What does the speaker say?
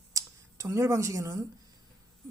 정렬 방식에는